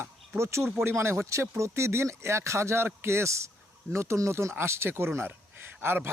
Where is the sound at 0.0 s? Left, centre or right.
Right.